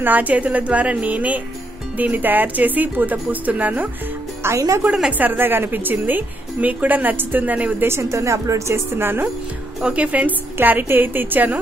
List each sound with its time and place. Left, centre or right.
0.0 s a woman's voice: right
4.4 s speech: right
5.1 s a woman's voice: right
8.0 s a woman's voice: right
9.8 s a woman's voice: right